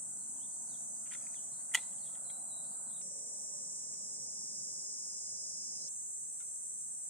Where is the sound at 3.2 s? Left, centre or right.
Left.